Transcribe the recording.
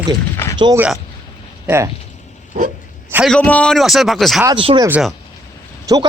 저기, 예. 살그머니 왁스 바꿔 살짝 술해보세요.